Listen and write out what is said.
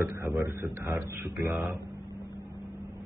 Khabar Siddharth Shukla.